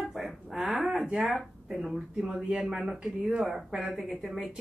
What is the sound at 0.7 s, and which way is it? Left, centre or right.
A woman's voice, centre.